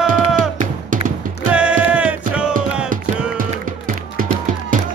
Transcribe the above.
Little Hampton.